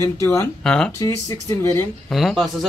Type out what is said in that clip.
21 3 16 variant, 5000।